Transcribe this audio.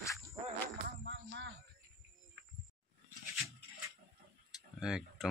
Ekdom.